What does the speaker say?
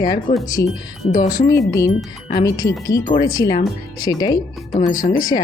Share করছি দশমীর দিন আমি ঠিক কী করেছিলাম সেটাই তোমাদের সঙ্গে শেয়ার।